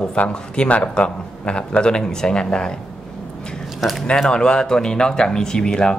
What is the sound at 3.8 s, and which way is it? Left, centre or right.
Speech, centre.